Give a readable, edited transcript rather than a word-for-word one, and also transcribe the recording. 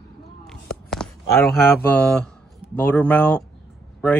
I don't have a motor mount right